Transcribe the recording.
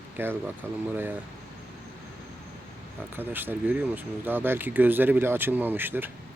Gel bakalım buraya. Arkadaşlar, görüyor musunuz? Daha belki gözleri bile açılmamıştır.